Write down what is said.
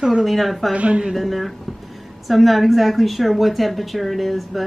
Totally not 500 in there. So I'm not exactly sure what temperature it is, but.